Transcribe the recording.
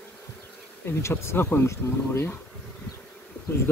Evin çatısına koymuştum bunu oraya. Rüzgar.